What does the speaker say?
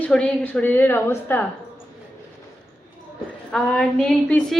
শরীরের অবস্থা। আর নীল পিসি।